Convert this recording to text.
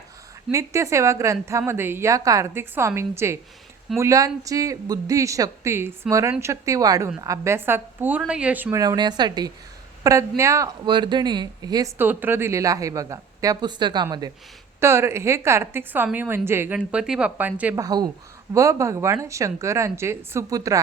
नित्यसेवा ग्रंथामध्ये या कार्तिक स्वामींचे मुलांची बुद्धिशक्ती, स्मरणशक्ती वाढून अभ्यासात पूर्ण यश मिळवण्यासाठी प्रज्ञावर्धिनी हे स्तोत्र दिलेलं आहे बघा त्या पुस्तकामध्ये. तर हे कार्तिक स्वामी म्हणजे गणपती बाप्पांचे भाऊ व भगवान शंकरांचे सुपुत्र.